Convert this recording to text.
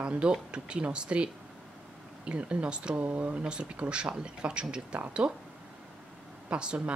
Tutti i nostri, il nostro piccolo scialle. Faccio un gettato, passo il